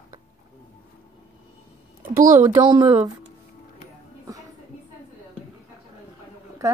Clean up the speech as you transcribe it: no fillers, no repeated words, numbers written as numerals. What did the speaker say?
Blue, don't move.